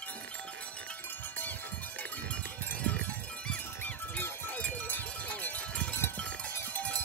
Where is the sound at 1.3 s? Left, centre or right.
Left.